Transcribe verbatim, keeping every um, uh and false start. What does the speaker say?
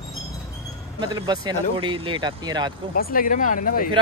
मतलब बसें ना थोड़ी लेट आती है रात को। बस लग रहा मैं आने ना भाई। फिर।